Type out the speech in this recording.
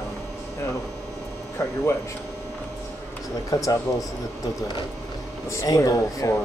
And it'll cut your wedge. So that cuts out both the angle for.